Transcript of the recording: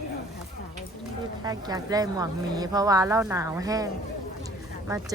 พี่แพ็กอยากได้หมวกหมีเพราะว่าเราหนาวแห้ง มาเจ